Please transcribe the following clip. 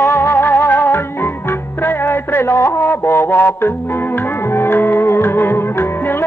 យស្រីអើយស្រីល្អបវរពិន។